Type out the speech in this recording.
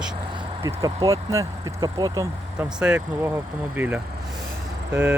Підкапотне, під капотом там все як нового автомобіля.